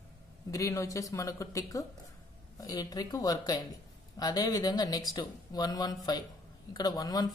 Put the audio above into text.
Green వచ్చేసి మనకు tick ఈ ట్రిక్ వర్క్ అయింది. అదేవిధంగా నెక్స్ట్ 115, ఇక్కడ 115.